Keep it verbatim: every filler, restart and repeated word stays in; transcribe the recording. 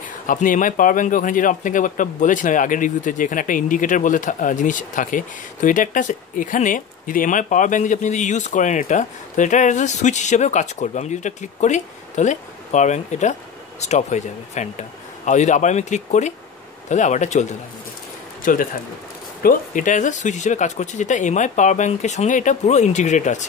আপনি এমআই পাওয়ার ব্যাঙ্কে ওখানে যেটা আপনাকে একটা বলেছিলাম আগের রিভিউতে যে এখানে একটা ইন্ডিকেটর বলে জিনিস থাকে, তো এটা একটা এখানে যদি MI power bank যদি আপনি যদি ইউজ করেন এটা, তো এটা সুইচ হিসেবেও কাজ করবে। আমি যদি এটা ক্লিক করি তাহলে পাওয়ার ব্যাঙ্ক এটা স্টপ হয়ে যাবে ফ্যানটা, আর যদি আবার আমি ক্লিক করি তাহলে আবার এটা চলতে থাকবে চলতে থাকবে। তো এটা as a switch হিসেবে কাজ করছে, যেটা এমআই পাওয়ার ব্যাঙ্কের সঙ্গে এটা পুরো ইন্টিগ্রেট আছে।